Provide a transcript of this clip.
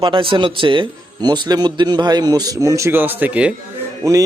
পাঠাইছেন হচ্ছে মুসলিম উদ্দিন ভাই মুন্সিগঞ্জ থেকে। উনি।